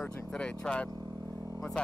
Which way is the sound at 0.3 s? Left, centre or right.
Centre.